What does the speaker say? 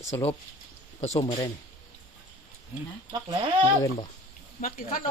สรุปประชุมมื้อใดนี่ จักแล้ว มื้ออื่นบ่ มากินขนม